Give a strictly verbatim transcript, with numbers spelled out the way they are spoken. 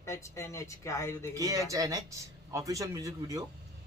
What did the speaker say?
H N H क्या है जो देखेंगे। K H N H official music video.